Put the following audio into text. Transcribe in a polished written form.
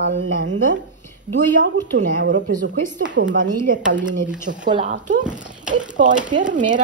Land, due yogurt 1 euro, ho preso questo con vaniglia e palline di cioccolato. E poi per me,